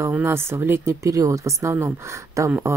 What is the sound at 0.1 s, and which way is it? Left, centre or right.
Speech, right.